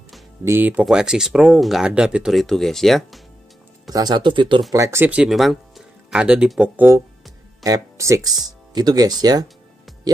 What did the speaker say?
Di Poco X6 Pro nggak ada fitur itu guys ya. Salah satu fitur flagship sih memang ada di Poco F6 gitu guys ya.